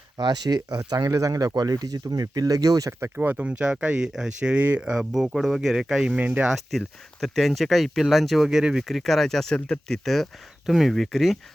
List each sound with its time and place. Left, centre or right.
0.7 s speech: right
3.2 s speech: right
3.6 s speech: centre
4.8 s speech: centre
6.1 s speech: right
6.7 s speech: centre